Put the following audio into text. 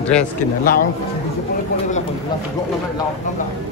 Dress kine la.